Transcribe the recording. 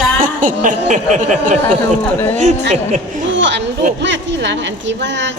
สาธุเด้อ อันผู้อันลูกมาที่หลังอันที่ว่า